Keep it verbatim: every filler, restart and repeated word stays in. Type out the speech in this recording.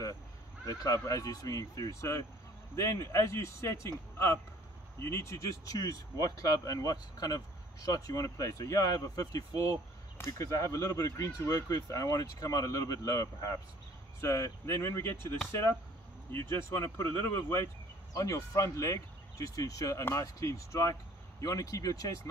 The, the club as you're swinging through. So then as you're setting up, you need to just choose what club and what kind of shot you want to play. So here I have a fifty-four because I have a little bit of green to work with and I want it to come out a little bit lower perhaps. So then when we get to the setup, you just want to put a little bit of weight on your front leg just to ensure a nice clean strike. You want to keep your chest